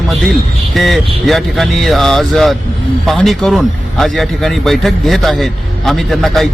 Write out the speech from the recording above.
मधील ते या ठिकाणी आज पाहणी करून आज या ठिकाणी बैठक घेत आहेत. आम्ही त्यांना काही